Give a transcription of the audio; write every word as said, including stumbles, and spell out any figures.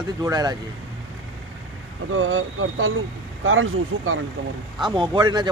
જોડાયેલા છે. તો હડતાલનું કારણ શું શું કારણ છે તમારું? આ મોંઘવારીના.